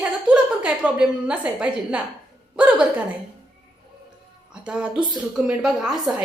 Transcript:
ह्याचा तुला पण काय प्रॉब्लेम नसाय पाहिजे ना, बरोबर का नाही? आता दुसरं कमेंट बघा, असं आहे.